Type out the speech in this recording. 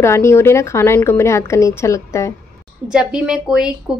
पुरानी हो रही है ना, खाना इनको मेरे हाथ का नहीं अच्छा लगता है। जब भी मैं कोई कुक